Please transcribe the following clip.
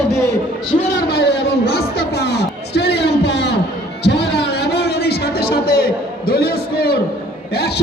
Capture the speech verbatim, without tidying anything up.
দিয়ে সীমানার বাইরে এবং রাস্তা পার, স্টেডিয়াম পার, ছয় রান এবং এরই সাথে সাথে দলীয় স্কোর একশো।